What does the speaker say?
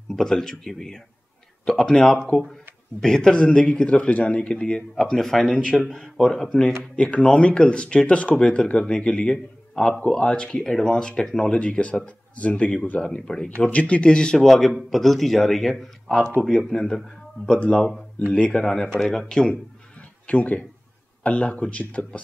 बदल चुकी हुई है। तो अपने आप को बेहतर ज़िंदगी की तरफ ले जाने के लिए, अपने फाइनेंशियल और अपने इकोनॉमिकल स्टेटस को बेहतर करने के लिए आपको आज की एडवांस टेक्नोलॉजी के साथ ज़िंदगी गुजारनी पड़ेगी। और जितनी तेज़ी से वो आगे बदलती जा रही है, आपको भी अपने अंदर बदलाव लेकर आना पड़ेगा। क्यों? क्योंकि अल्लाह को जिद्दत पसंद।